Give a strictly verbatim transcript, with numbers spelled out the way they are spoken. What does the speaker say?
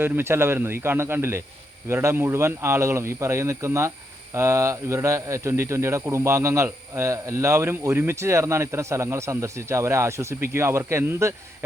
ഒരുമിച്ചല്ല വരുന്നത്. ഈ കാണുന്ന കണ്ടില്ലേ, ഇവരുടെ മുഴുവൻ ആളുകളും ഈ പറയുന്ന നിൽക്കുന്ന ആ, ഇവരുടെ ട്വന്റി ട്വന്റിയുടെ കുടുംബാംഗങ്ങൾ ആ, എല്ലാവരും ഒരുമിച്ച് ചേർന്നാണ് ഇത്തരം സ്ഥലങ്ങൾ സന്ദർശിച്ച് അവരെ ആശ്വസിപ്പിക്കുകയും അവർക്ക് എന്ത്.